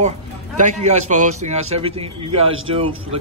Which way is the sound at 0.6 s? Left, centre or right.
Right.